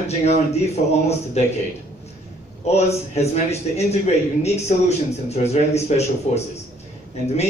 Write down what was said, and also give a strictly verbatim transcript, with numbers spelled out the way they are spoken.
Managing R and D for almost a decade. Oz has managed to integrate unique solutions into Israeli Special Forces. And me,